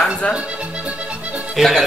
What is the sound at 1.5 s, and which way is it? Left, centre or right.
Speech, centre.